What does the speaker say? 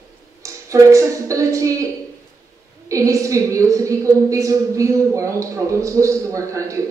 For accessibility, it needs to be real to people. These are real world problems. Most of the work I do